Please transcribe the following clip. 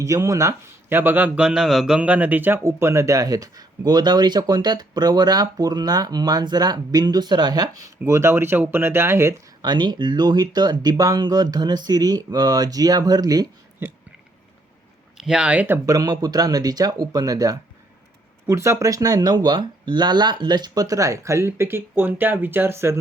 यमुना या बघा गंगा नदीच्या उपनद्या आहेत. गोदावरीच्या कोणत्या? प्रवरा, पूर्णा, मांजरा, बिंदुसरा ह्या गोदावरीच्या उपनद्या आहेत. आणि लोहित, दिबांग, धनसिरी, जियाभरली ह्या आहेत ब्रह्मपुत्रा नदीच्या उपनद्या. पुढचा प्रश्न आहे नववा, लाला लजपत राय खालीलपैकी कोणत्या विचारसरणी